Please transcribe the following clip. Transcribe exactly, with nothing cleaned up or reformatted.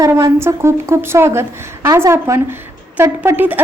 सर्वांचं खूप खूप स्वागत. आज आपण चटपटीत.